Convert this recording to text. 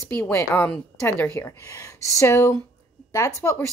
Tender here. So that's what we're